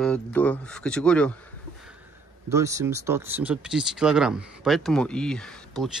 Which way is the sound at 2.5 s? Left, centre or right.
Centre.